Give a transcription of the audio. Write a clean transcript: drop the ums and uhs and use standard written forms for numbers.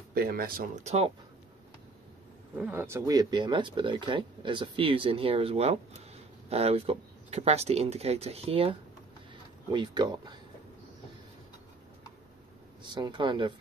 BMS on the top. Oh, that's a weird BMS, but okay. There's a fuse in here as well. We've got capacity indicator here. We've got some kind of